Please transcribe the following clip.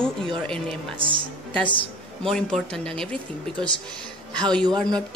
Your enemas. That's more important than everything, because how you are not